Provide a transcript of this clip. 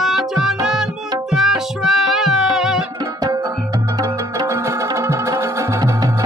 Gajanan Mukteshwar.